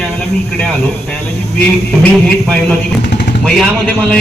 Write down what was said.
ज्यावेळेला मी इकडे आलो, त्यावेळेला ही we hate biology. मग यामध्ये मला.